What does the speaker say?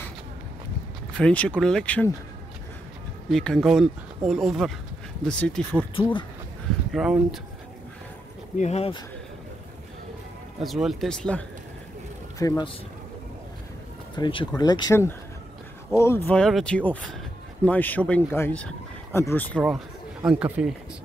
French collection. You can go all over the city for tour round. You have as well Tesla, famous French collection, all variety of nice shopping guys and restaurant and cafes.